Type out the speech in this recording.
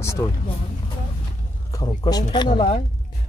Стой. Коробкаш механик.